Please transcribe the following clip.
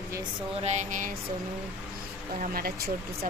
ये सो रहे हैं सोनू और हमारा छोटू सा।